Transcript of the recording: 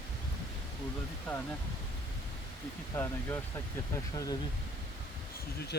Burada bir tane, iki tane görsek yeter. Şöyle bir süzeceğiz.